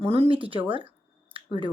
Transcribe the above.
म्हणून मी तिच्यावर व्हिडिओ.